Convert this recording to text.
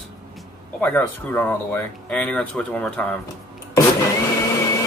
Hope I got it screwed on all the way. And you're going to switch it one more time.